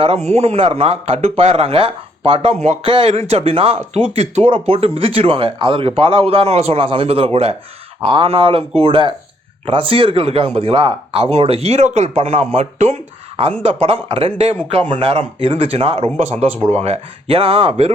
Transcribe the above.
நேரம் 3 மணி நேரம்னா கடுப்பாயிடுறாங்க. படம் மொக்கையாக இருந்துச்சு அப்படின்னா தூக்கி தூர போட்டு மிதிச்சிடுவாங்க. அதற்கு பல உதாரணங்களை சொல்லலாம் சமீபத்தில் கூட. ஆனாலும் கூட ரசிகர்கள் இருக்காங்க பார்த்தீங்களா, அவங்களோட ஹீரோக்கள் படம்னா மட்டும் அந்த படம் 2.75 மணி நேரம் இருந்துச்சுன்னா ரொம்ப சந்தோஷப்படுவாங்க. ஏன்னா வெறும்